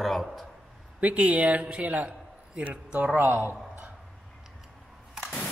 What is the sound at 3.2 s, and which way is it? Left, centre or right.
Speech, right.